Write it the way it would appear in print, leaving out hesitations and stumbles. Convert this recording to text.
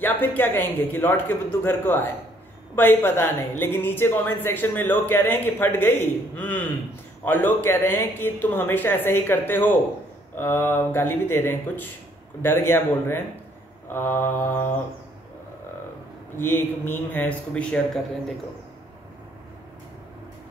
या फिर क्या कहेंगे कि लौट के बुद्धू घर को आए, भाई पता नहीं। लेकिन नीचे कमेंट सेक्शन में लोग कह रहे हैं कि फट गई, और लोग कह रहे हैं कि तुम हमेशा ऐसा ही करते हो, गाली भी दे रहे हैं, कुछ डर गया बोल रहे हैं। ये एक मीम है, इसको भी शेयर कर रहे हैं, देखो।